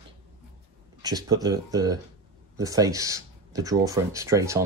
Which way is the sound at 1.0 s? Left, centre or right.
Centre.